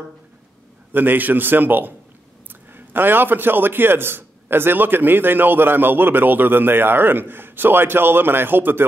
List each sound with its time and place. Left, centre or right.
0.9 s a man's voice: right